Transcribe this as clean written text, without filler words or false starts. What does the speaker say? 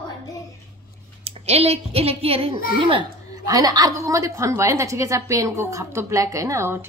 यसले के अरे निमा होइन, अर्कोको मात्रै फन भयो नि त, ठिकै छ। पेनको खप्तो ब्ल्याक होइन।